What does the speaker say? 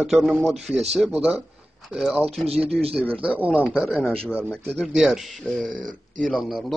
Jeneratörünün modifiyesi, bu da 600-700 devirde 10 amper enerji vermektedir. Diğer ilanlarında.